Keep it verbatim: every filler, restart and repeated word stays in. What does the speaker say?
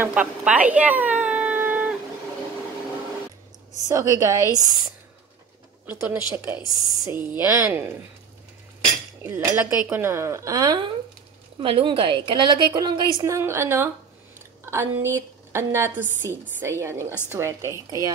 Ng papaya. So, okay guys. Luto na siya guys. Ayan. Ilalagay ko na ang malunggay. Kalalagay ko lang guys ng ano, anit, annatto seeds. Ayan, yung astuete. Kaya,